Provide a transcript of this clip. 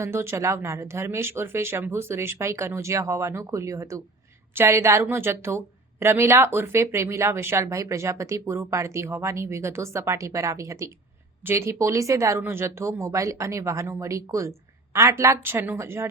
ધંધો ચલાવનાર ધર્મેશ ઉર્ફે શંભુ સુરેશભાઈ કનોજિયા હોવાનું ખુલ્યું હતું, જ્યારે દારૂનો જથ્થો રમીલા ઉર્ફે પ્રેમિલા વિશાલભાઈ પ્રજાપતિ પૂરો પાડતી હોવાની વિગતો સપાટી પર આવી હતી. જેથી પોલીસે દારૂનો જથ્થો, મોબાઈલ અને વાહનો મળી કુલ 8,96,000.